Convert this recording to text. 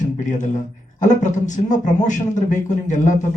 ಬಿಡಿ ಅದೆಲ್ಲ. ಅಲ್ಲ ಪ್ರಥಮ್, ಸಿನಿಮಾ ಪ್ರಮೋಷನ್ ಅಂದ್ರೆ ಬೇಕು ನಿಮ್ಗೆ ಎಲ್ಲಾ ಥರ.